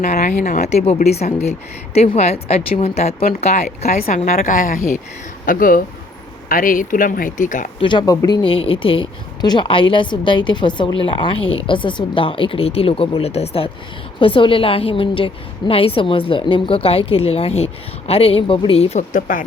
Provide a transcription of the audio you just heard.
आहे ना ते बबडी सांगेल. तेव्हाच आजी म्हणतात, पण काय काय सांगणार काय आहे? अगं अरे तुला माहिती का, तुझ्या बबडीने इथे तुझ्या आईलासुद्धा इथे फसवलेलं आहे, असं सुद्धा इकडे ती लोकं बोलत असतात. फसवलेलं आहे म्हणजे नाही समजलं, नेमकं काय केलेलं आहे? अरे बबडी फक्त.